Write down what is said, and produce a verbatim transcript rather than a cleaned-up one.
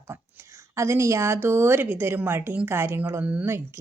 അതിന് യാതൊരു വിധ ഒരു മടിയും കാര്യങ്ങളൊന്നും എനിക്ക്.